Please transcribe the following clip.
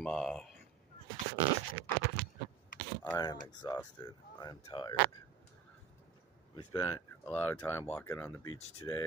I am exhausted. I am tired. We spent a lot of time walking on the beach today.